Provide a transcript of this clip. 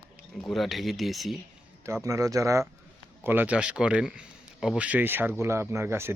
গোড়া ঢেকে দিয়েছি। তো আপনারা যারা কলা চাষ করেন অবশ্যই এই সারগুলা আপনার গাছে।